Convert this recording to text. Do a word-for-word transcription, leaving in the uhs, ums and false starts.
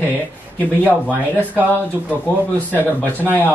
है कि भैया वायरस का जो प्रकोप है उससे अगर बचना है।